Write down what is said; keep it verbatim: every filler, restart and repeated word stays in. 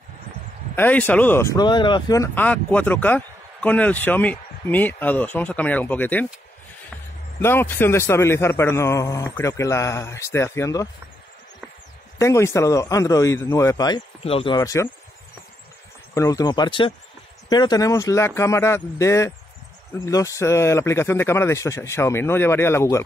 Hey, saludos, prueba de grabación a cuatro K con el Xiaomi Mi A dos. Vamos a caminar un poquitín. Da opción de estabilizar, pero no creo que la esté haciendo. Tengo instalado Android nueve Pie, la última versión, con el último parche, pero tenemos la cámara de los, eh, la aplicación de cámara de Xiaomi. No llevaría la Google.